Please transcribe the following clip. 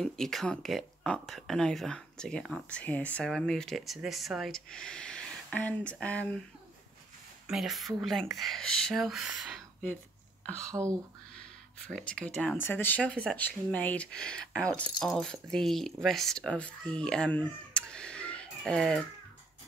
You can't get up and over to get up here, so I moved it to this side and made a full length shelf with a hole for it to go down. So the shelf is actually made out of the rest of the